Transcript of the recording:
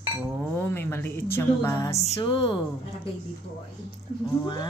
Oh, may maliit siyang baso. Para baby boy. Wow.